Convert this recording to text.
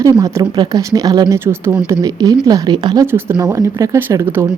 లహరి మాత్రం ప్రకాష్ని అలానే చూస్తూ ఉంటుంది. ఏంటి లహరి అలా చూస్తున్నావు అని ప్రకాష్ అడుగుతూ ఉంటాడు.